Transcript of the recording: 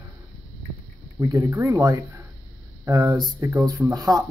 We get a green light as it goes from the hot